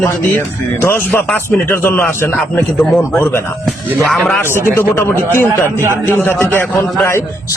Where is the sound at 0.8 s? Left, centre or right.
Left.